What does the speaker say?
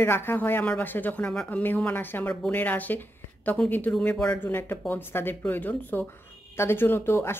রাখা হয় আমার বাসায় যখন আমার মেহমান আসে, আমার বোনেরা আসে, তখন কিন্তু রুমে পড়ার জন্য একটা পন্ডস তাদের প্রয়োজন। সো তাদের জন্য তো আসলে।